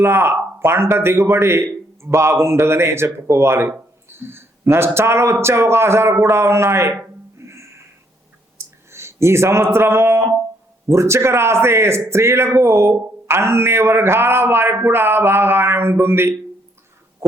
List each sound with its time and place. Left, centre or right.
0.0 s speech: right
7.3 s music: right
8.9 s speech: right